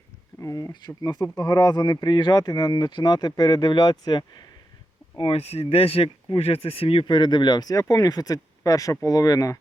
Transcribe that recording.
Ось, щоб наступного разу не приїжджати, не починати передивлятися. Ось, і десь яку ж я це сім'ю передивлявся. Я пам'ятаю, що це перша половина.